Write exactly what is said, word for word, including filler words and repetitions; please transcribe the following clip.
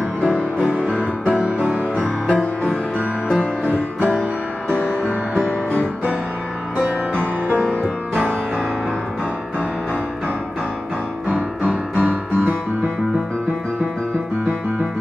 (no speech)